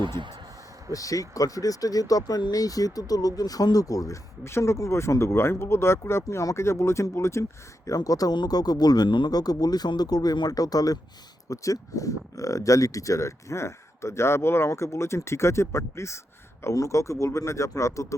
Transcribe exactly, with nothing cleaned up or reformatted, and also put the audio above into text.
উচিত। তো সেই কনফিডেন্সটা যেহেতু আপনার নেই, সেহেতু তো লোকজন সন্দেহ করবে, ভীষণ রকমভাবে সন্দেহ করবে। আমি বলবো দয়া করে আপনি আমাকে যা বলেছেন বলেছেন, এরকম কথা অন্য কাউকে বলবেন না। অন্য কাউকে বললেই সন্দেহ করবে এ মালটাও তাহলে হচ্ছে জালি টিচার আর কি। হ্যাঁ, তা যা বলার আমাকে বলেছেন ঠিক আছে, বাট প্লিজ অন্য কাউকে বলবেন না যে আপনার আত্মহত্যা।